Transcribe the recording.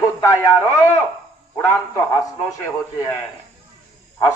होता यारो, उड़ान तो हौसलों से होती है।